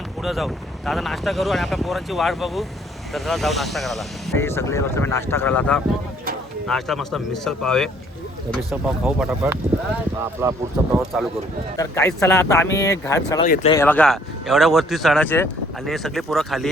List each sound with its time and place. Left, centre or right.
0.2 s speech: centre
11.8 s speech: centre
13.4 s speech: left
13.7 s speech: centre